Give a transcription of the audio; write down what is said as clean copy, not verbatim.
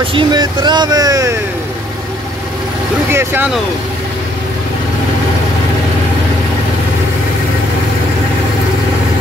Kosimy trawy! Drugie siano.